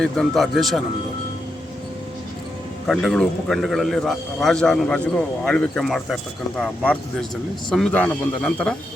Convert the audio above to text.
ಇದ್ದಂಥ ದೇಶ ನಮ್ಮದು. ಖಂಡಗಳು ಉಪಖಂಡಗಳಲ್ಲಿ ರಾಜಾನುರಾಜರು ಆಳ್ವಿಕೆ ಮಾಡ್ತಾ ಇರ್ತಕ್ಕಂಥ ಭಾರತ ದೇಶದಲ್ಲಿ ಸಂವಿಧಾನ ಬಂದ ನಂತರ.